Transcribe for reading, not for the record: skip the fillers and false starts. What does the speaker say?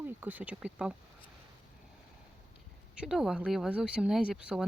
Ой, кусочок відпав. Чудова глива, зовсім не зіпсована.